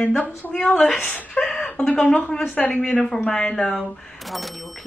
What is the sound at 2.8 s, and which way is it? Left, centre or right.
Speech, centre.